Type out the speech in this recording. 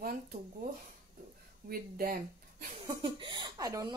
Want to go with them. I don't know.